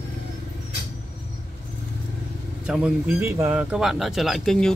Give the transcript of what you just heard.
Chào mừng quý vị và các bạn đã trở lại kênh.